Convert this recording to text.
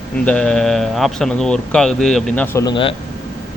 இந்த ஆப்ஷன் வந்து ஒர்க் ஆகுது அப்படின்னா சொல்லுங்கள்.